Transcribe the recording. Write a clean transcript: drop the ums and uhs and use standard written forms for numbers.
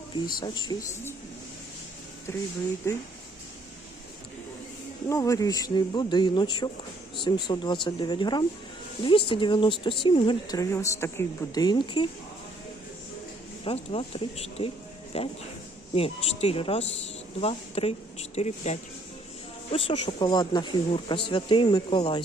56. Три види. Новорічний будиночок 729 грам, 297,03. Ось такі будинки. Раз, два, три, чотири, п'ять. Ні, чотири. Раз, два, три, чотири, п'ять. Ось шоколадна фігурка Святий Миколай.